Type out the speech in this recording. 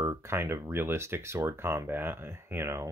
Kind of realistic sword combat, you know.